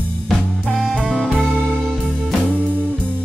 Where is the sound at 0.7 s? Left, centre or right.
Centre.